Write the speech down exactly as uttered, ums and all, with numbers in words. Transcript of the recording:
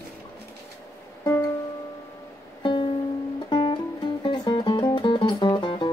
(no speech)